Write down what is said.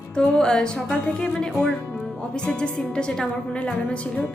তো সকাল থেকে মানে ওর অফিসের যে সিমটা সেটা আমার ফোনে লাগানো ছিল।